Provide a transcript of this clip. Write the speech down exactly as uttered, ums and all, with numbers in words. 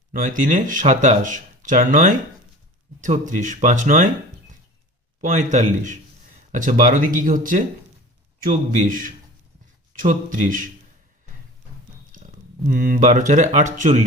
নয় তিনে সাতাশ, চার নয় ছত্রিশ, পাঁচ নয় পঁয়তাল্লিশ। আচ্ছা, বারো দিয়ে কী হচ্ছে? চব্বিশ, ছত্রিশ, বারো চারে আটচল্লিশ।